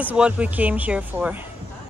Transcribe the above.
This is what we came here for.